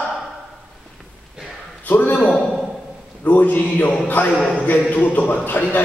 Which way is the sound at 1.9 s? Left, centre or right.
Left.